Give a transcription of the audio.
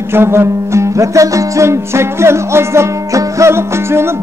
كاۋاپ. ۋەتەن ئۈچۈن چەككەن ئازاب، كۆپ خەلق ئۈچۈن.